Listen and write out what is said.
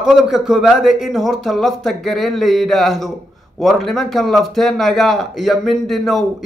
Qodobka koowaade, in horta Lafta Gareen la yidhaahdo war nimankan lafteenaga iyo mindhinow.